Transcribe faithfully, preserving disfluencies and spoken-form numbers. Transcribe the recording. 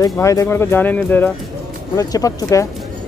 एक भाई देख मेरे को जाने नहीं दे रहा, मतलब चिपक चुका है।